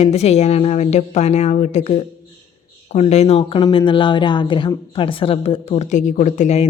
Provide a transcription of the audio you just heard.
എന്ത് ചെയ്യാനാണ്, അവന്റെ ഉപ്പാനെ ആ വീട്ടിലേക്ക് കൊണ്ടുപോയി നോക്കണം എന്നുള്ള ആ ഒരു ആഗ്രഹം പടച്ച റബ്ബ് പൂർത്തിയാക്കി കൊടുത്തില്ല.